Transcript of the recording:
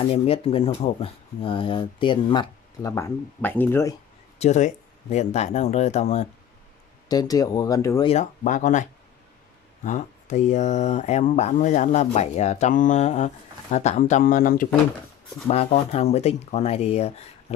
Niêm yết nguyên hộp hộp này, tiền mặt là bán 7.500 chưa thuế. Hiện tại đang rơi tầm trên triệu, gần triệu rưỡi đó, ba con này. Đó thì em bán với giá là 850.000 ba con hàng mới tinh. Con này thì.